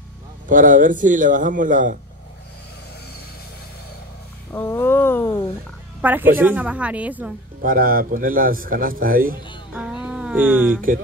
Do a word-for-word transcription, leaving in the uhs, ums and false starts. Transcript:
Para ver si le bajamos la... Oh, ¿para qué le van Pues sí. a bajar eso? Para poner las canastas ahí. Ah. Y que